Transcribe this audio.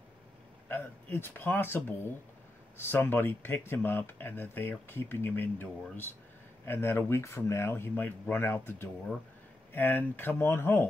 It's possible somebody picked him up and that they are keeping him indoors, and that a week from now he might run out the door and come on home.